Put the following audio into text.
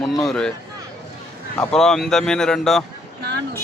300. அப்புறம் இந்த மீன் ரெண்டும்? 400.